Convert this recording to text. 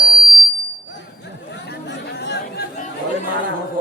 বলে।